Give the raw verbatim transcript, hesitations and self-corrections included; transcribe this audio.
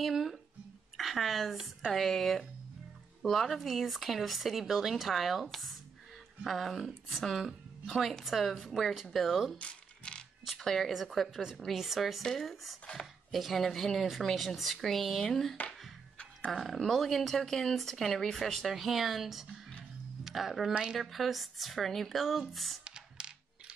Game has a lot of these kind of city building tiles, um, some points of where to build. Each player is equipped with resources, a kind of hidden information screen, uh, mulligan tokens to kind of refresh their hand, uh, reminder posts for new builds.